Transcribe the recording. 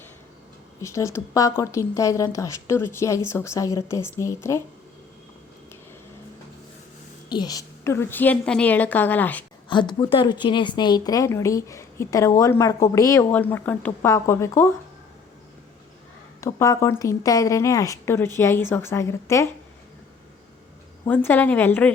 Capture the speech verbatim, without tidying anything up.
ಇಷ್ಟರಲ್ಲಿ ತುಪ್ಪ ಹಾಕ್ಕೊಂಡು ತಿಂತಾಯಿದ್ರಂತೂ ಅಷ್ಟು ರುಚಿಯಾಗಿ ಸೊಗಸಾಗಿರುತ್ತೆ ಸ್ನೇಹಿತರೆ. ಎಷ್ಟು ರುಚಿ ಅಂತಲೇ ಹೇಳೋಕ್ಕಾಗಲ್ಲ, ಅಷ್ಟು ಅದ್ಭುತ ರುಚಿನೇ ಸ್ನೇಹಿತರೆ. ನೋಡಿ, ಈ ಥರ ಹೋಲ್ ಮಾಡ್ಕೊಬಿಡಿ. ಹೋಲ್ ಮಾಡ್ಕೊಂಡು ತುಪ್ಪ ಹಾಕ್ಕೋಬೇಕು. ತುಪ್ಪ ಹಾಕ್ಕೊಂಡು ತಿಂತಾಯಿದ್ರೇ ಅಷ್ಟು ರುಚಿಯಾಗಿ ಸೊಗಸಾಗಿರುತ್ತೆ. ಒಂದು ಸಲ ನೀವೆಲ್ಲರೂ.